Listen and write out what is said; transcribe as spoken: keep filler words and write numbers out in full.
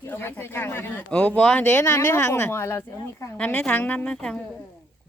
โอ้บ่เด้น้ำในถังน่ะ เราสิเอานี่ข้าง น้ำในถังน้ำในถัง